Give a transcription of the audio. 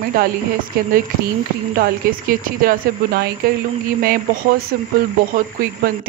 डाली है इसके अंदर क्रीम डाल के इसकी अच्छी तरह से बुनाई कर लूँगी मैं। बहुत सिंपल, बहुत क्विक बनती।